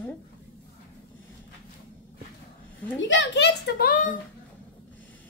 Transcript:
You gonna catch the ball?